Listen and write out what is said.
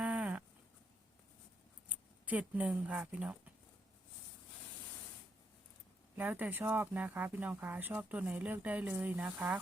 5 71ค่ะพี่น้อง แล้วแต่ชอบนะคะ พี่น้องคะชอบตัวไหนเลือกได้เลยนะคะ